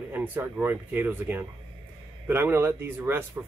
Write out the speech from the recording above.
And start growing potatoes again. But I'm going to let these rest for